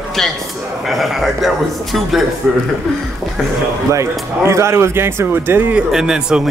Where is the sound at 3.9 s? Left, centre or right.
Right.